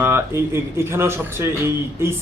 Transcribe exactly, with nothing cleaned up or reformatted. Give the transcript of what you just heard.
এই এই- এখানেও সবচেয়ে এই এই।